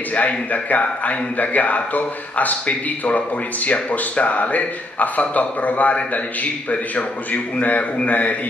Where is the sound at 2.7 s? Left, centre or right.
Left.